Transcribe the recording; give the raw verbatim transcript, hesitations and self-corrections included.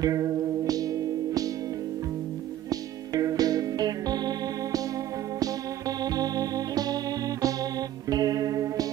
(no speech)